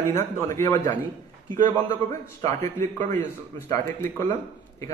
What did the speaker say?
না, কিন্তু অনেকেই আবার জানি। কি করে বন্ধ করবে? স্টার্টে ক্লিক করবে। স্টার্টে ক্লিক করলাম।